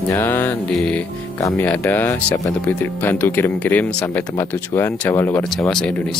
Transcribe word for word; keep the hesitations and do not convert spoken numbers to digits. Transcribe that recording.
Di kami ada siap bantu, bantu kirim-kirim sampai tempat tujuan, Jawa, luar Jawa, se-Indonesia.